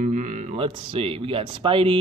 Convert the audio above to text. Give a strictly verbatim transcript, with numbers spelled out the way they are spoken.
Let's see. We got Spidey.